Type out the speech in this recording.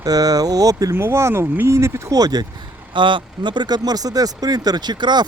Opel Movano мені не підходять. А, наприклад, Mercedes Sprinter чи Craft.